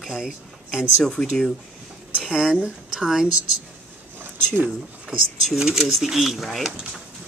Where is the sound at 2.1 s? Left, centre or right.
Right.